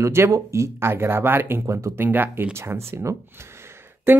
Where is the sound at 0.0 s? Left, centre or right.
Right.